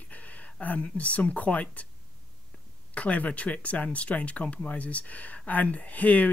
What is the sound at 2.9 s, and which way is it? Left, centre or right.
Speech, left.